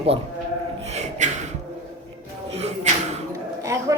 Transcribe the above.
এখন।